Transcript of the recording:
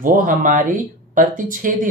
वो हमारी प्रतिच्छेदी।